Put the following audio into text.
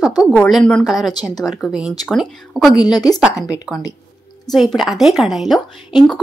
పప్పు golden brown colour వచ్చేంత వరకు వేయించుకొని ఒక గిన్నెలో తీసి పక్కన పెట్టుకోండి. సో ఇప్పుడు అదే కడాయిలో ఇంకొక